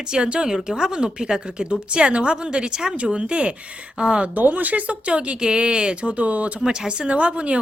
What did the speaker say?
지언정 이렇게 화분 높이가 그렇게 높지 않은 화분들이 참 좋은데 너무 실속적이게 저도 정말 잘 쓰는 화분이어.